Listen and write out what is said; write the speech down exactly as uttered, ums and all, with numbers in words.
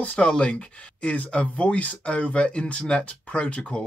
AllStarLink is a voice over internet protocol.